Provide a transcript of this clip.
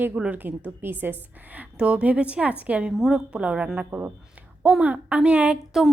এগুলোর কিন্তু পিসেস। তো ভেবেছি আজকে আমি মোরগ পোলাও রান্না করব। ও মা, আমি একদম